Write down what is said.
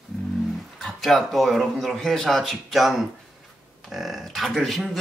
각자 또 여러분들 회사, 직장 다들 힘든.